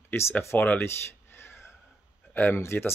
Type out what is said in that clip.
Ist erforderlich, wird das